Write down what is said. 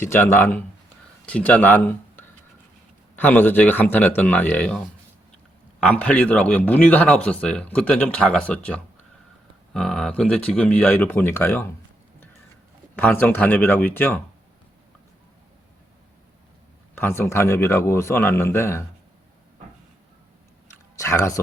진짜 난, 진짜 난 하면서 제가 감탄했던 아이예요. 안 팔리더라고요. 문의도 하나 없었어요. 그때는 좀 작았었죠. 근데 지금 이 아이를 보니까요. 반성 단엽이라고 있죠? 반성 단엽이라고 써놨는데 작았어.